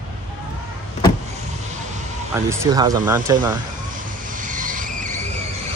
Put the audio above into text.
And it still has an antenna.